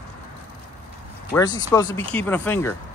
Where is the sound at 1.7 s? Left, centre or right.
Centre.